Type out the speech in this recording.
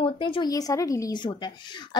होते हैं जो ये सारे रिलीज होता है।